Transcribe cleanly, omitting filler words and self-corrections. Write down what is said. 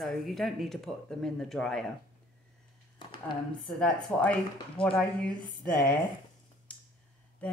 So you don't need to put them in the dryer. So that's what I used there. Then